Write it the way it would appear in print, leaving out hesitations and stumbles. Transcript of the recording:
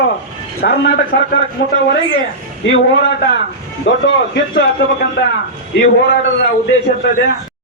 ಕರ್ನಾಟಕ ಸರ್ಕಾರಕ್ಕೆ ಮುಟ್ಟೋವರೆಗೆ ಈ ಹೋರಾಟ ದೊಡ್ಡ ಕಿಚ್ಚು ಹಚ್ಚಬೇಕಂತ ಈ ಹೋರಾಟದ ಉದ್ದೇಶ ಇರ್ತದೆ.